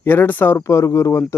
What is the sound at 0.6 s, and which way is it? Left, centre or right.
Speech, left.